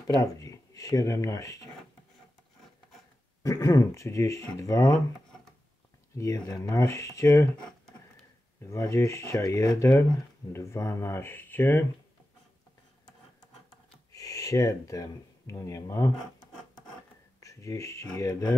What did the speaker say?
Sprawdzi. 17, 32, 11, 21, 12, 7. No nie ma. 31.